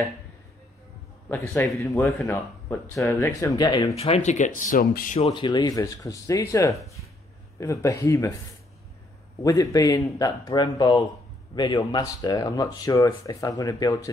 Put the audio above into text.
Like I say, if it didn't work or not. But the next thing I'm getting, I'm trying to get some shorty levers, because these are a bit of a behemoth. With it being that Brembo Radialmaster, I'm not sure if I'm going to be able to